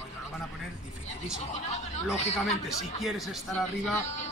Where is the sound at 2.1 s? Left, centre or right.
Left.